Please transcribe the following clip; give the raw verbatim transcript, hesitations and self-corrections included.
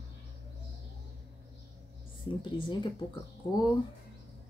Simplesinho, que é pouca cor.